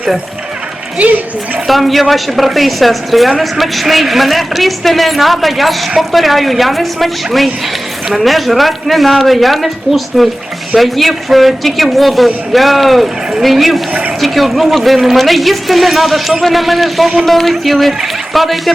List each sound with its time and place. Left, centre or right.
0.9 s speech: right
1.6 s a woman's voice: centre